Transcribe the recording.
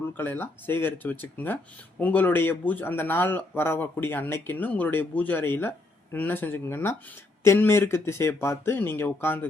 பொருட்களை எல்லாம் சேகரித்து வச்சுக்கோங்க. உங்களுடைய பூஜை அந்த நாள் வரக்கூடிய அன்னைக்குன்னு உங்களுடைய பூஜை அறையில் என்ன செஞ்சுக்கோங்கன்னா, தென்மேற்கு திசையை பார்த்து நீங்கள் உட்காந்து.